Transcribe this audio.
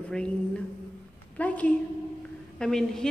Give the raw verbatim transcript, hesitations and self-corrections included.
Rain. Blackie. I mean, he.